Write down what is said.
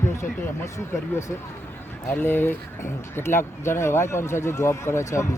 છે તો એમાં શું કર્યું હશે? એટલે કેટલાક જણા એવા પણ છે જે જોબ કરે છે.